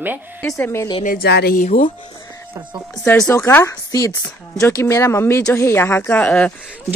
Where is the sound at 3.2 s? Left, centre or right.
Left.